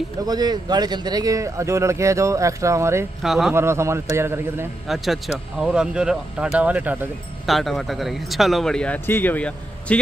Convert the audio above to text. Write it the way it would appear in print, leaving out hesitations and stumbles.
देखो जी गाड़ी चलती रहेगी, जो लड़के हैं जो एक्स्ट्रा हमारे, वो दुकान में सामान तैयार करेंगे इतने। अच्छा अच्छा। और हम जो टाटा वाले टाटा टाटा वाटा करेंगे। चलो बढ़िया है, ठीक है भैया। ठीक।